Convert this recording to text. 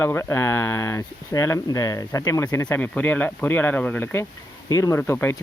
சேலம் இந்த சத்தியமங்கலம் சின்னசாமி பொறியாளர் அவர்களுக்கு நீர் மருத்துவ பயிற்சி.